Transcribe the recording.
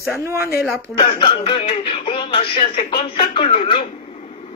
Ça, nous, on est là pour le Ça s'engueuler. Oh, machin, c'est comme ça que Lolo.